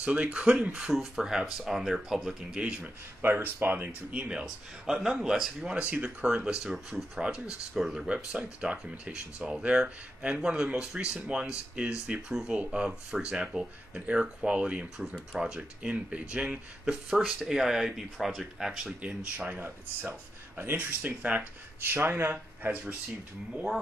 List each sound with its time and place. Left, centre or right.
0.0 s speech: right
3.2 s speech: right
4.1 s speech: centre
5.8 s speech: right
19.0 s speech: right
19.6 s speech: right
21.9 s speech: right
22.3 s speech: right